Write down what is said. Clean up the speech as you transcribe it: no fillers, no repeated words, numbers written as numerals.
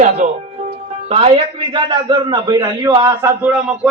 છો. તો આ 21 ગાડા ઘરના ભર્યા. લ્યો, આ સાધુડામાં કોઈ.